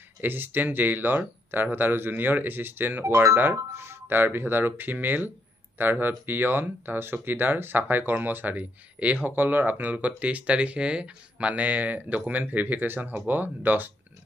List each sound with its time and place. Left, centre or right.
0.2 s speech: right
3.0 s speech: right
3.7 s speech: right